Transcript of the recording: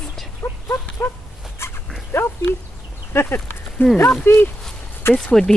Delphi. Delphi. This would be